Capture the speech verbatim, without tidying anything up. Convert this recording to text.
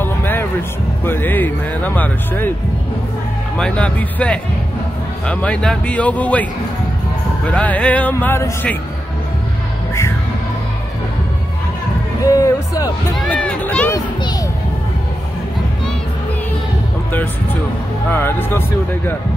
I'm average, but hey, man, I'm out of shape. I might not be fat. I might not be overweight, but I am out of shape. Hey, what's up? Look, look, look, look, look. I'm thirsty too. All right, let's go see what they got.